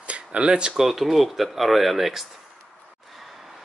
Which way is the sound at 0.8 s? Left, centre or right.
Centre.